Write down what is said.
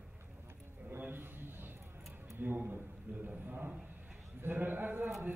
Loin d'ici, Guillaume de Taffin. Il s'appelle Hasard des